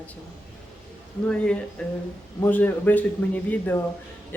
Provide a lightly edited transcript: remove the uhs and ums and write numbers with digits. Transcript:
Ну і може вишлють мені відео.